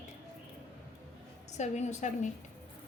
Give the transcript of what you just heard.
चवीनुसार मीठ.